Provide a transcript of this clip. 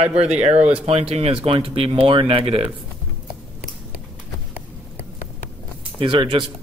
Where the arrow is pointing is going to be more negative. These are just